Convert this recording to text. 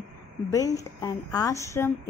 built an ashram.